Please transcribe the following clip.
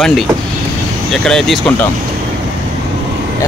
బండి ఇక్కడే తీసుకుంటాం.